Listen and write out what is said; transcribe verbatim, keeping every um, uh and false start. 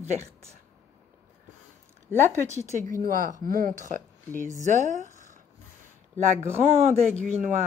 Verte. La petite aiguille noire montre les heures. La grande aiguille noire